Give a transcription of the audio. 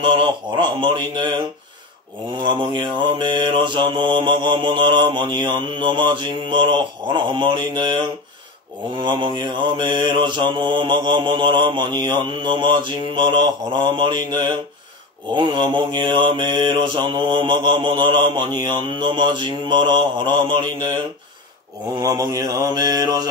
マラハラマリネン。オンアマゲアメラシャノマガモナラマニアンノマジンマラハラマリネン。オンアマゲアメラシャノマガモナラマニアンノマジンマラハラマリネン。オンアモゲアメラシャノマガモナラマニアンノマジンマラハラマリネン。オンアマゲアメラシャ。